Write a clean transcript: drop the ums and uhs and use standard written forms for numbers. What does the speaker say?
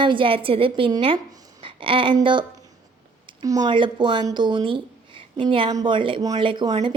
വിചാരിച്ചത്. പിന്നെ എന്തോ മുകളിൽ പോകാൻ തോന്നി. ഞാൻ മുകളിലേക്ക് പോവാണ്.